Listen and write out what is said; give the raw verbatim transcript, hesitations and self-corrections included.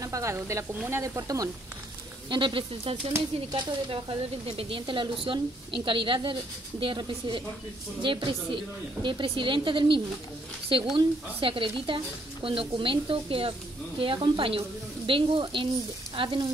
Apagado de la comuna de Puerto Montt. En representación del Sindicato de Trabajadores Independientes La Ilusión, en calidad de, de, de, de presidente del mismo, según se acredita con documento que, que acompaño, vengo en, a denunciar.